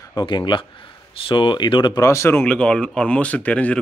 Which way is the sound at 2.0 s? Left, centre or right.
Left.